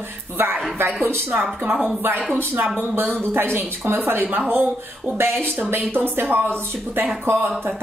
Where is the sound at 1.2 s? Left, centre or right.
Right.